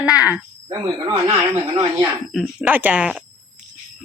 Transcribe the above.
นา แล้วมือก็นอนหน้าแล้วมือก็นอนเฮีย เราจะ